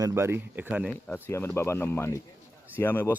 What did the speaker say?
বাড়ি এখানে, আর সিয়ামের বাবার নাম মানিক। সিয়াম এবছর।